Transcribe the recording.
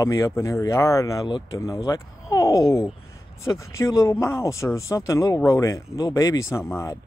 Me up in her yard, and I looked and I was like, oh, it's a cute little mouse or something, little rodent, little baby something odd.